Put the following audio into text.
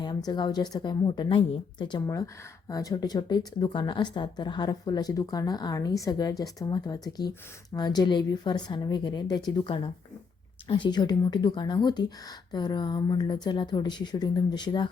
आमचं गाव जास्त काही मोठं नाही आहे, त्याच्यामुळं छोटे छोटेच दुकानं असतात. तर हार फुलाची दुकानं आणि सगळ्यात जास्त महत्त्वाचं की जलेबी, फरसाण वगैरे त्याची दुकानं, अशी छोटी मोठी दुकानं होती. तर म्हणलं चला थोडीशी शूटिंग तुमच्याशी.